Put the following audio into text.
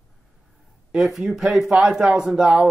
If you paid $5,000